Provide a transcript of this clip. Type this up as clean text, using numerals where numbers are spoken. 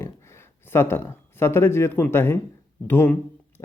सातारा. सातारा जिल्ह्यात कोणता आहे? धोम.